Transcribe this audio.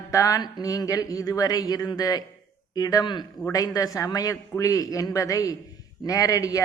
தான் நீங்கள் இதுவரை இருந்த இடம் உடைந்த சமயக்குழி என்பதை நேரடியாக.